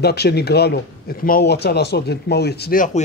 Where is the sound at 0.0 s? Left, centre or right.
Left.